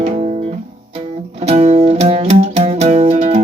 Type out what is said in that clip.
(no speech)